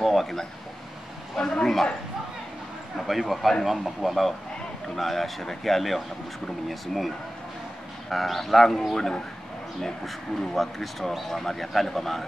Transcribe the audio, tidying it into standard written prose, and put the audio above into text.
Wa kina Nduruma, na kwa hivyo haya ni mambo makubwa ambayo tunayasherehekea leo na kumshukuru Mwenyezi Mungu. Langu ni kushukuru Wakristo wa Mariakani kwa.